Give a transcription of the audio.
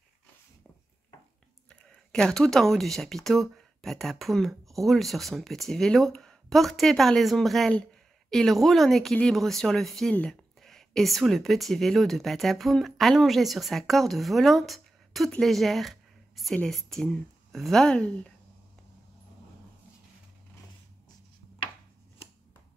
Car tout en haut du chapiteau, Patapoum roule sur son petit vélo, porté par les ombrelles. Il roule en équilibre sur le fil. Et sous le petit vélo de Patapoum, allongé sur sa corde volante, toute légère, Célestine vole.